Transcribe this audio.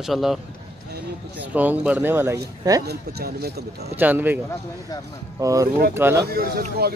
माशाल्लाह स्ट्रॉन्ग बढ़ने वाला ये है। 95 का बता। 95 का। और वो काला।